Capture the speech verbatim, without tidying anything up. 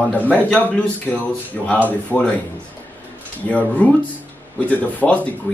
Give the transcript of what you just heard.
On the major blues scales, you have the following. Your root, which is the first degree.